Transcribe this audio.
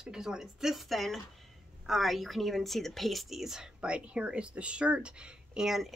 Because when it's this thin, you can even see the pasties. But here is the shirt, and